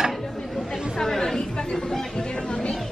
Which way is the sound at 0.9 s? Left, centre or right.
Centre.